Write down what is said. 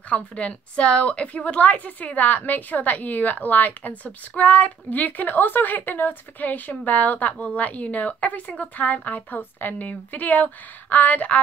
confident. So if you would like to see that, make sure that you like and subscribe. You can also hit the notification bell. That will let you know every single time I post a new video. And I